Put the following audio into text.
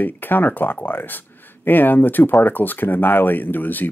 Counterclockwise. And the two particles can annihilate into a Z.